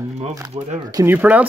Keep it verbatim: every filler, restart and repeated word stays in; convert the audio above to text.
Whatever. Can you pronounce